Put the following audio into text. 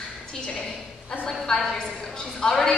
TJ, that's like 5 years ago. She's already